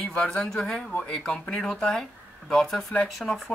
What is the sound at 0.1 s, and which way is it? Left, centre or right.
A man's voice, centre.